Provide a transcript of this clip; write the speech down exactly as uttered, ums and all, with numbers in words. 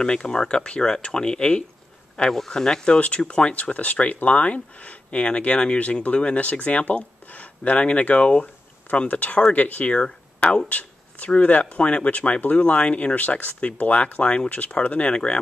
Make a mark up here at twenty-eight. I will connect those two points with a straight line, and again I'm using blue in this example. Then I'm going to go from the target here out through that point at which my blue line intersects the black line, which is part of the nanogram.